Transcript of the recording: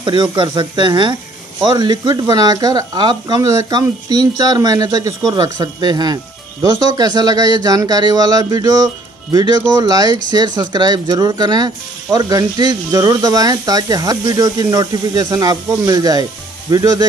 प्रयोग कर सकते हैं और लिक्विड बनाकर आप कम से कम 3-4 महीने तक इसको रख सकते हैं। दोस्तों, कैसा लगा ये जानकारी वाला वीडियो? वीडियो को like, share, subscribe ज़रूर करें और घंटी ज़रूर दबाएं ताकि हर वीडियो की नोटिफिकेशन आपको मिल जाए। वीडियो देख।